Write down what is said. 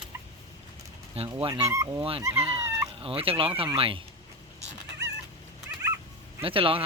นางอ้วนนางอ้วนอ้าวโอ้จะร้องทำไม แล้วจะร้อง